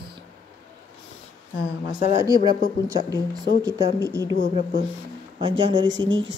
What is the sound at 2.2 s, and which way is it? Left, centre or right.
Speech, centre.